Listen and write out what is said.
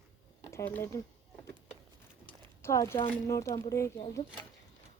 Terledim. Ta caminin oradan buraya geldim.